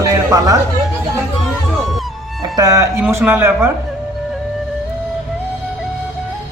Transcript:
পালা, একটা ইমোশনাল ব্যাপার।